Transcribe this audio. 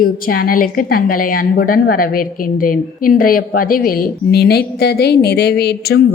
சேனலுக்கு தங்களை அன்புடன் வரவேற்கின்றேன். இன்றைய பதிவில் நினைத்ததை நிறைவேற்றும்.